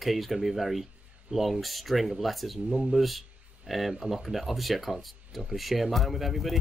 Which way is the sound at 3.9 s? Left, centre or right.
Centre.